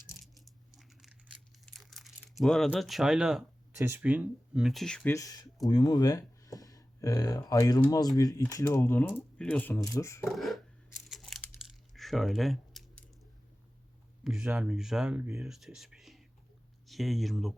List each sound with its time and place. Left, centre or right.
0.8 s crumpling: centre
3.8 s speech: centre
5.1 s speech: centre
10.2 s a sound: centre
14.3 s speech: centre